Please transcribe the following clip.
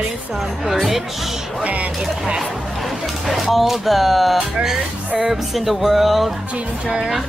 Getting some porridge, and it has all the herbs in the world, ginger.